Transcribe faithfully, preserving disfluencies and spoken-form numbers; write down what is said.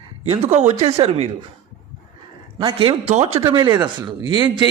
ఎందుకో వచ్చేసారు మీరు. నాకేం తోచటమే లేదు అసలు ఏం.